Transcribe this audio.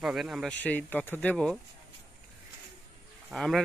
পাবেন, আমরা সেই তথ্য দেব। আমরা।